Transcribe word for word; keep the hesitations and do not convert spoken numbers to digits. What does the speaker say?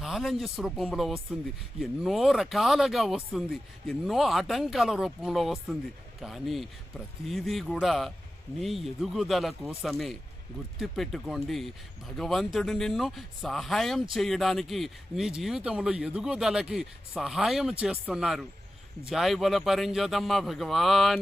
Challenges రూపంలో వస్తుంది, ఎన్నో రకాలుగా వస్తుంది, ఎన్నో ఆటంకాల రూపంలో వస్తుంది. కానీ ప్రతీదీ కూడా నీ ఎదుగుదల కోసమే. గుర్తుపెట్టుకోండి, భగవంతుడు నిన్ను సహాయం చేయడానికి, నీ జీవితంలో ఎదుగుదలకి సహాయం చేస్తున్నారు. జై బోల పరంజ్యోతమ్మ భగవాన్.